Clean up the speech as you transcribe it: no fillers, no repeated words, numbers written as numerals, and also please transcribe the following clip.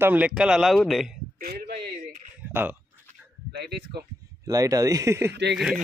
మొత్తం లెక్కలు అలా ఉన్నాయి. లైట్ అది.